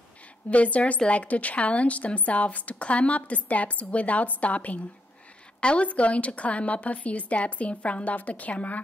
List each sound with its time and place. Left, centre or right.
0.5 s a woman's voice: left